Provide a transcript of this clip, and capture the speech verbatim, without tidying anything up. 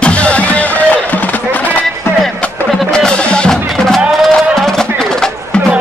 Now get ready and get set, because the bear is about to see it all on the field.